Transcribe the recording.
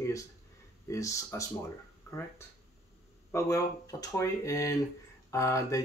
Is smaller, correct? But well, a toy, and the